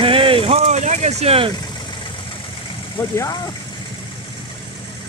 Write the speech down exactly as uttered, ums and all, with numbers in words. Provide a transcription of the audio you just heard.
Hey, oh, Dankeschön. Wollt ihr auch?